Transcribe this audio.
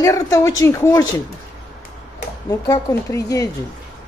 Валера-то очень хочет. Но как он приедет?